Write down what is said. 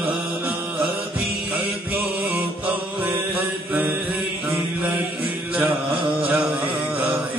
कभी तो अपना लग जाएगा।